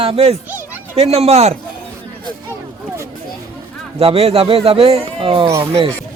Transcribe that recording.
Miss. 3 number যাবে যাবে যাবে, ও মিস।